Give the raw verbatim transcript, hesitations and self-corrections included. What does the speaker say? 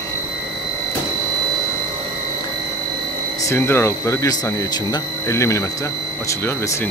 Silindir aralıkları bir saniye içinde elli milimetre açılıyor ve silindir